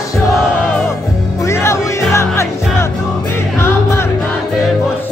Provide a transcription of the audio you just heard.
উইরা উইরা আইসা তুমি আমার গালে।